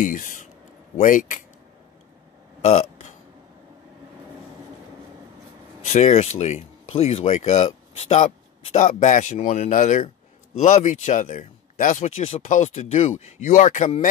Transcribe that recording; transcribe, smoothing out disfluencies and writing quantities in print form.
Please wake up. Seriously, please wake up. Stop bashing one another. Love each other. That's what you're supposed to do. You are commanded.